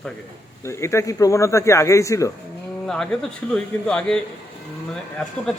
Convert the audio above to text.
থাকে। তো এটা কি প্রবণতা কি আগেই ছিল? আগে তো ছিলই, কিন্তু আগে মানে এতটা।